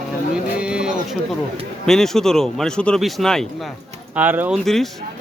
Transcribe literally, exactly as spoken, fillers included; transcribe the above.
Mini সতেরো। Mini সতেরো, মানে সতেরো বিশ নাই? না। আর উনত্রিশ?